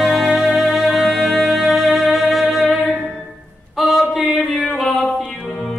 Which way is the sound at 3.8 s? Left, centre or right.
Centre.